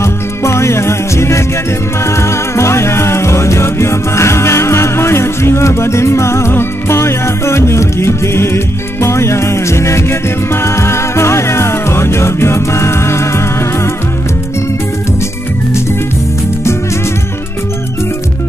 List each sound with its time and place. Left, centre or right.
0.0 s music: left